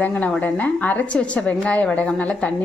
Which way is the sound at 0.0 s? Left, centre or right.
Left.